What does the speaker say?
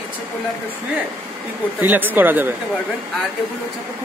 ইচ্ছে করলে আপনি শুয়ে রিল্যাক্স করা যাবে। পারবেন। আর এগুলো হচ্ছে।